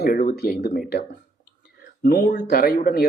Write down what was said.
75 metre. நூல் தரையுடன்.